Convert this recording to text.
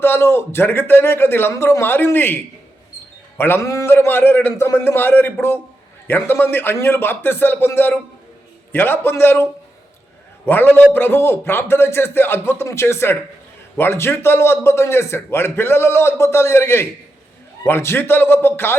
అద్భుతాలు జరిగితేనే కదా వీళ్ళందరూ మారింది. వాళ్ళందరూ మారారు. ఎంతమంది మారారు ఇప్పుడు? ఎంతమంది అన్యులు బాప్తిసాలు పొందారు? ఎలా పొందారు? వాళ్ళలో ప్రభువు ప్రార్థన చేస్తే అద్భుతం చేశాడు. వాళ్ళ జీవితాల్లో అద్భుతం చేశాడు. వాళ్ళ పిల్లలలో అద్భుతాలు జరిగాయి. వాళ్ళ జీవితాలు గొప్ప.